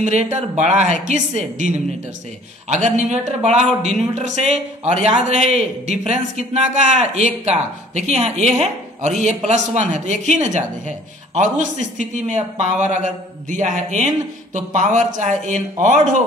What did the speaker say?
Numerator बड़ा है किससे, डिनोमिनेटर से। अगर न्यूमरेटर बड़ा हो डिनोमिनेटर से, और याद रहे डिफरेंस कितना का है, एक का। देखिए यहाँ ए है और ये +1 है तो एक ही न ज्यादा है। और उस स्थिति में अब पावर अगर दिया है n, तो पावर चाहे n odd हो।